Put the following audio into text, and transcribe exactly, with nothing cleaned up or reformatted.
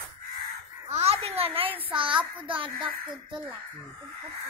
ஆடுங்கன்னா இது சாப்பிடும், அதான் குத்துலாம்.